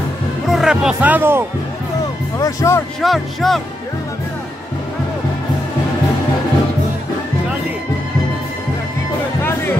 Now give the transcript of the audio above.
Puro reposado. A ver, short, short, short. Cali. Aquí con el Cali.